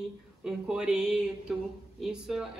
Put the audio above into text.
Um coreto, isso.